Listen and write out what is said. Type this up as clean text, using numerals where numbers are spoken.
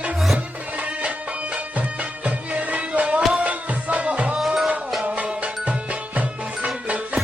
Yeni doğan sabaha.